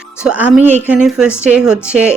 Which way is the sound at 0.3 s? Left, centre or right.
Centre.